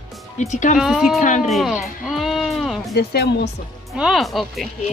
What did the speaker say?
It comes to 600. Oh. The same also. Oh, okay.